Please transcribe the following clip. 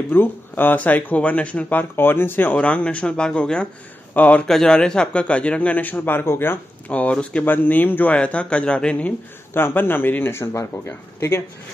Dibru Saikhowa national park, orange से orang national park हो गया, और कजरारे से आपका काजीरंगा नेशनल पार्क हो गया, और उसके बाद नेम जो आया था कजरारे नेम, तो यहाँ पर नामेरी नेशनल पार्क हो गया, ठीक है।